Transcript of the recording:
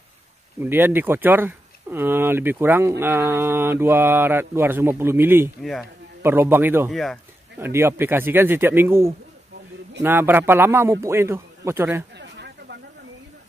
Kemudian dikocor lebih kurang 250 mili per lubang itu. Iya. Diaplikasikan setiap minggu. Nah, berapa lama mupuknya itu kocornya?